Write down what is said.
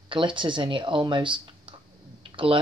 glitters and it almost glows.